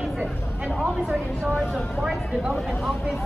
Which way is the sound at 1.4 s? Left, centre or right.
Centre.